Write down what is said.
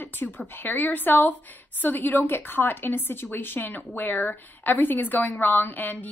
To prepare yourself so that you don't get caught in a situation where everything is going wrong and